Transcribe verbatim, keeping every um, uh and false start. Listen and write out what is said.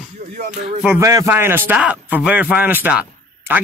You, you under arrest. For verifying a stop. For verifying a stop. I